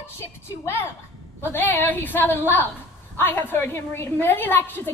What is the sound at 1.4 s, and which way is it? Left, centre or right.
A woman's voice, left.